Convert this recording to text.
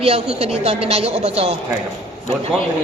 เดียวคือคดีตอนเป็นนายกอบจ ใช่ครับโดนฟ้องคดี